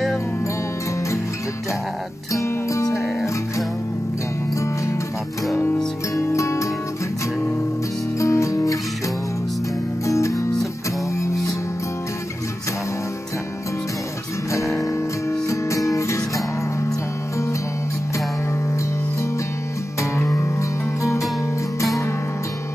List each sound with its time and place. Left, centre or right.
2.3 s music: left
6.1 s music: left
8.2 s music: left
10.0 s music: left
14.5 s music: left
20.0 s music: left